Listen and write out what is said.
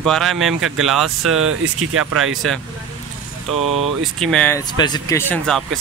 12 mm का glass, इसकी क्या प्राइस है, तो इसकी मैं स्पेसिफिकेशंस आपके।